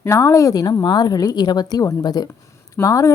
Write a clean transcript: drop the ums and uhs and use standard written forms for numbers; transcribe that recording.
நாளைய தினம் மார்கழி 29. மார்கழி.